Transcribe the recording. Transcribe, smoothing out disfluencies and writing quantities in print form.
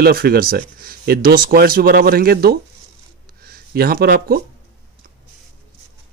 Figures है, ये दो स्क्वायर्स भी बराबर रहेंगे दो। यहाँ पर आपको।